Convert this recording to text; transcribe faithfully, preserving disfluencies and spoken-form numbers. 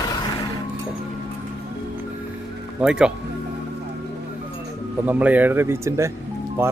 നോയിക്കോ. അപ്പം നമ്മൾ ഏഴര ബീച്ചിന്റെ.